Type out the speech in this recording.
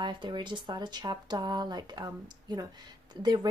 They're ready to start a chapter, like, you know, they're